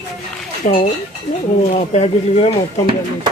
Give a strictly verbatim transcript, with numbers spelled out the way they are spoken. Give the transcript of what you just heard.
ఆ ప్యాకెట్లు కూడా మొత్తం.